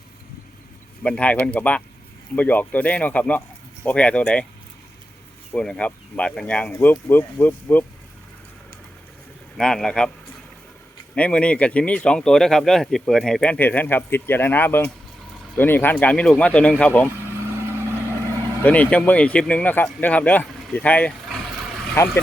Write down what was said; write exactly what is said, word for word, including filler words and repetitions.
บรรทายเพิ่นกับบ้าบ่หยอกตัวใดเนาะครับเนาะบ่แพ้ตัวใด พูดนะครับ บาดปัญญางวึบวึบวึบวึบ นั่นแหละครับ ในมือนี้ก็สิมีสองตัวนะครับเด้อที่เปิดให้แฟนเพจแฟนครับพิจารณาเบิ่ง ตัวนี้ผ่านการมีลูกมาตัวหนึ่งครับผม ตัวนี้จังเบิ่งอีกคลิปหนึ่งนะครับนะครับเด้อที่ไทย ทำเป็น